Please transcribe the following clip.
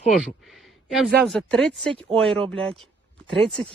Ходжу. Я взяв за 30 ойро, блядь. 30.